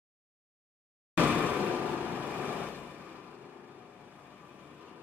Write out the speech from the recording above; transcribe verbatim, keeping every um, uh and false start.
(no speech)